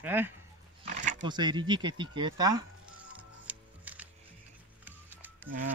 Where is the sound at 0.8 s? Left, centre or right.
Right.